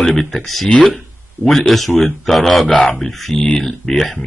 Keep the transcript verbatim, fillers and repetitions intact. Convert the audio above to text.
بالتكسير، والأسود تراجع بالفيل بيحمي.